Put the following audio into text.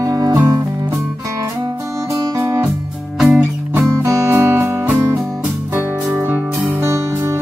(no speech)